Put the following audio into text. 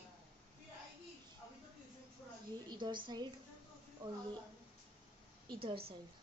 ये इधर साइड और ये इधर साइड।